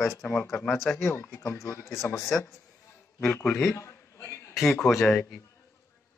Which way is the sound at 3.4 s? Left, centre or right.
Centre.